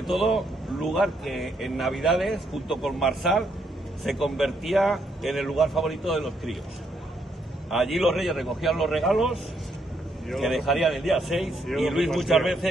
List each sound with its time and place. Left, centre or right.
0.0 s speech: centre
7.7 s speech: centre